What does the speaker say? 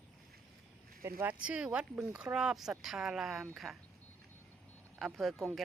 เป็นวัดชื่อวัดบึงครอบสัทธารามค่ะ อำเภอกง